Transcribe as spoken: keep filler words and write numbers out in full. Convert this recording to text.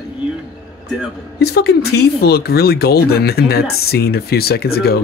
You devil. His fucking teeth look really golden in that scene a few seconds ago.